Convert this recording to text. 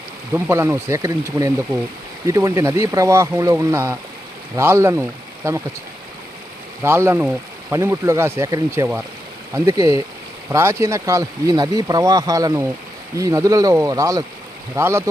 దుంపలను సేకరించుకునేందుకు ఇటువంటి నదీ ప్రవాహంలో ఉన్న రాళ్లను పనిముట్లుగా సేకరించేవారు. అందుకే ప్రాచీన కాల ఈ నదీ ప్రవాహాలను, ఈ నదులలో రాళ్లతో.